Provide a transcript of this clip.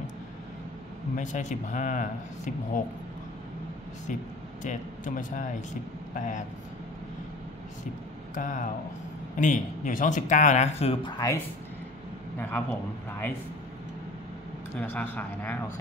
ไม่ใช่15 16 17ก็ไม่ใช่18 19นี่อยู่ช่อง19นะคือ price นะครับผม price คือราคาขายนะโอเค